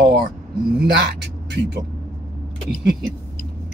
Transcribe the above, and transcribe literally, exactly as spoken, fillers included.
Are not people.